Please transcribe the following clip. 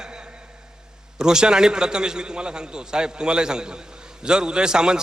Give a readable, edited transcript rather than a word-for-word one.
रोशन आणि प्रथमेश, मी तुम्हाला सांगतो साहेब, तुम्हालाही सांगतो, जर उदय सामंत.